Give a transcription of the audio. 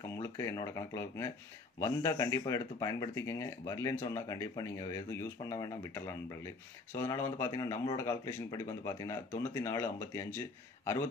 முழுக்க என்னோட கணக்கில் இருக்குங்க. வந்தால் கண்டிப்பாக எடுத்து பயன்படுத்திக்கங்க. வரலன்னு சொன்னால் கண்டிப்பாக நீங்கள் எதுவும் யூஸ் பண்ண வேண்டாம், விட்டுறலாம் நண்பர்களே. ஸோ அதனால் வந்து பார்த்தீங்கன்னா நம்மளோட கால்குலேஷன் படி வந்து பார்த்தீங்கன்னா 94 55 60.